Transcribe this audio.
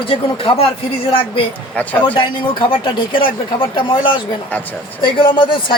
যে কোনো খাবার ফ্রিজে রাখবে, আবার ডাইনিং ও খাবারটা ঢেকে রাখবে, খাবারটা ময়লা আসবে না। আচ্ছা আচ্ছা। এগুলো আমাদের।